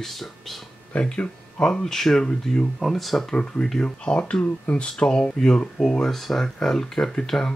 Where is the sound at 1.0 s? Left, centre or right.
Left.